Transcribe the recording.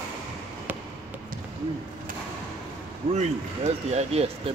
Breathe. Breathe. That's the idea.